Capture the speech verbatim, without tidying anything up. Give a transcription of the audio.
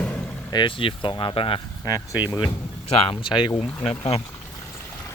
เอส ยี่สิบสอง Ultra นะสี่หมื่นสามใช้คุ้มนะครับเอา